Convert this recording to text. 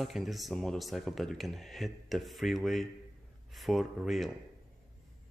And this is a motorcycle that you can hit the freeway for real.